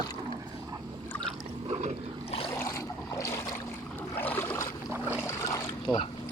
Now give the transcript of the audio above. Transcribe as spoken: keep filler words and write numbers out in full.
Oh.